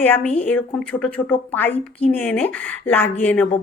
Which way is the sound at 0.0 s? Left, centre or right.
Centre.